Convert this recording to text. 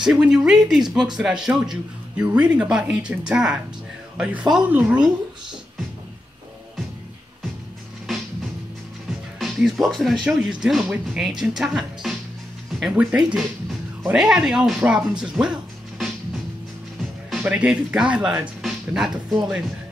See, when you read these books that I showed you, you're reading about ancient times. Are you following the rules? These books that I show you is dealing with ancient times and what they did. Well, they had their own problems as well. But they gave you guidelines to not to fall in.